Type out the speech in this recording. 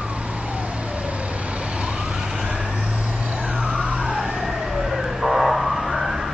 (no speech)